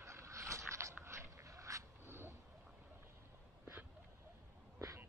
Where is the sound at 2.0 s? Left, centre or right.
Right.